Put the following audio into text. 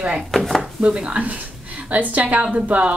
Anyway, moving on. Let's check out the bow.